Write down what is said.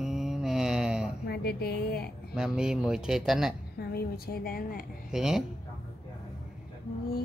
ណែ មកដេដេ ម៉ាមីមួយឆេតិន ម៉ាមីមួយឆេតិន ឃើញទេ?